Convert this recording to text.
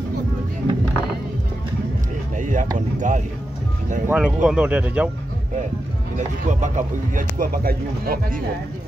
Na hii yako ni kali. Kwani kuko ndo ndete jau? Inachukua mpaka nyuma hivyo.